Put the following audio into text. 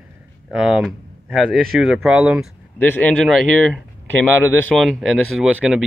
has issues or problems. This engine right here came out of this one, and this is what's going to be